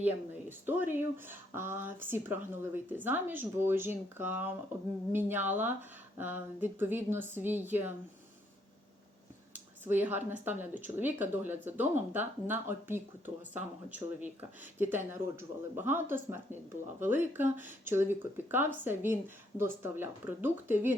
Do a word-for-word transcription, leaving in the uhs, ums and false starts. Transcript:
Приємною історією. Всі прагнули вийти заміж, бо жінка обміняла відповідно свій, своє гарне ставлення до чоловіка, догляд за домом, да, на опіку того самого чоловіка. Дітей народжували багато, смертність була велика, чоловік опікався, він доставляв продукти, він